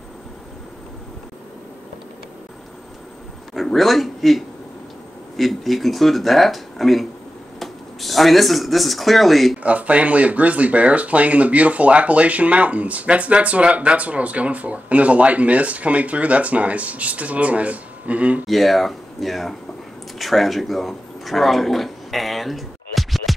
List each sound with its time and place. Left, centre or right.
3.5 s a man's voice: centre
9.6 s speech: right
18.5 s speech: centre
20.2 s a sound: centre